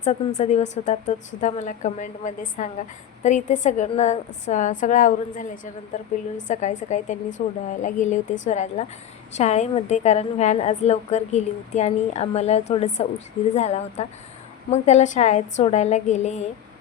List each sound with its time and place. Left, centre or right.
0.3 s a woman's voice: left